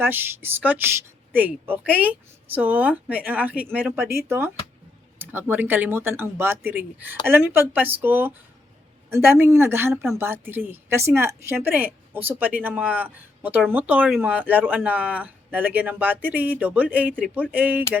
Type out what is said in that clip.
Scotch tape. Okay? So, meron pa dito. Huwag mo rin kalimutan ang battery. Alam niyo, pag Pasko, ang daming naghahanap ng battery. Kasi nga, syempre, uso pa din ang mga motor-motor, yung mga laruan na lalagyan ng battery, double A, triple A,